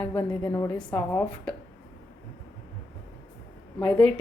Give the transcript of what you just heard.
ಬಂದಿದೆ ನೋಡಿ, ಸಾಫ್ಟ್. ಮೈದಾ ಹಿಟ್ಟು.